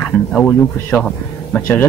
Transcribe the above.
أول يوم في الشهر ما تشغلش.